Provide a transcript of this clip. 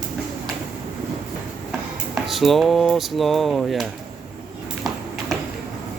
Slow, slow, yeah.